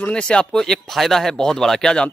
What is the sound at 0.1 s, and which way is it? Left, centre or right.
Speech, centre.